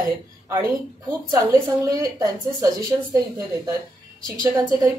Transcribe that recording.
आहेत आणि खूप चांगले चांगले त्यांचे सजेशन्स ते इथे देत आहेत. शिक्षकांचे काही.